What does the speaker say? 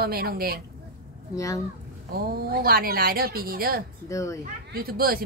แม่น้องแดง ยัง โอ้ หว่านหลายๆ เด้อปีนี้เด้อ โดย ยูทูบเบอร์สิ